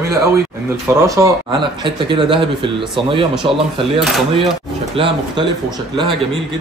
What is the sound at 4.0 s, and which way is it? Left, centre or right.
Speech, centre.